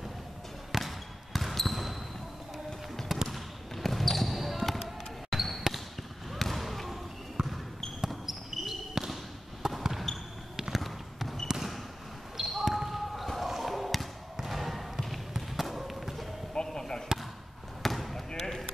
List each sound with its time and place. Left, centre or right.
0.7 s basketball bounce: centre
3.3 s basketball bounce: centre
7.4 s basketball bounce: centre
10.1 s basketball bounce: centre
10.7 s a sound: centre
11.4 s basketball bounce: centre
14.5 s trickle: centre
15.6 s a sound: centre
16.7 s basketball bounce: left
17.8 s basketball bounce: centre